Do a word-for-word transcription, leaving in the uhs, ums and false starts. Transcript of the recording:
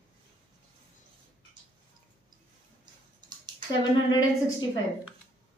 Seven hundred and sixty five.